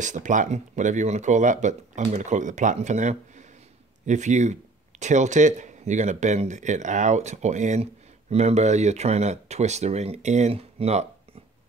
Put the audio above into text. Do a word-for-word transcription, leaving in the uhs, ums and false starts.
The platen, whatever you want to call that, but I'm going to call it the platen for now. If you tilt it, you're going to bend it out or in. Remember, you're trying to twist the ring in, not